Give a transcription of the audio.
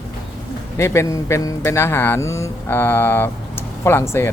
นี่เป็นอาหาร ฝรั่งเศส